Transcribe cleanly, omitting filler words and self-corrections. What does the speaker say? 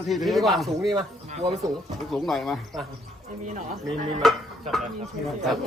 นี่ดีกว่าสูงนี่มาวัวมันสูง สูงหน่อยมา มีมา ครับ